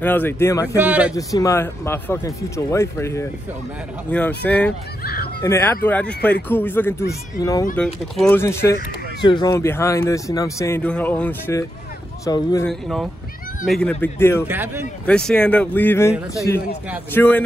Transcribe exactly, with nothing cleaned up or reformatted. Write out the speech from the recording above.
And I was like, damn, I can't believe I just see my, my fucking future wife right here. You feel mad, huh? You know what I'm saying? And then afterward, I just played it cool. We was looking through, you know, the, the clothes and shit. She was rolling behind us, you know what I'm saying, doing her own shit. So we wasn't, you know, making a big deal. Capping? Then she ended up leaving. she, Yeah, that's how you know he's capping. She went.